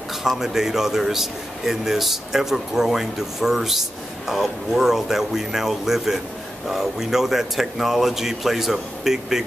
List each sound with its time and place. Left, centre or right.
0.2 s speech: centre